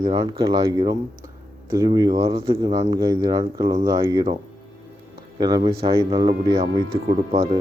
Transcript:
நாட்கள் ஆகிரும். திரும்பி வர்றதுக்கு 4-5 நாட்கள் வந்து ஆகிரும். எல்லாமே சாய் நல்லபடியாக அமைத்து கொடுப்பாரு.